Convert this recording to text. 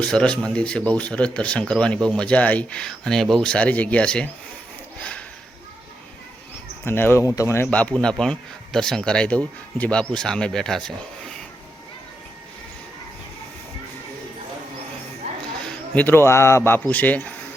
સરસ મંદિર છે, બહુ સરસ દર્શન કરવાની બહુ મજા આવી અને બહુ સારી જગ્યા છે. અને હવે હું તમને બાપુના પણ દર્શન કરાવી દઉં, જે બાપુ સામે બેઠા છે. મિત્રો, આ બાપુ છે.